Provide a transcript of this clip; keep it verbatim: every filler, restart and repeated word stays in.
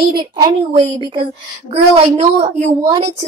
It anyway because, girl, I know you wanted to.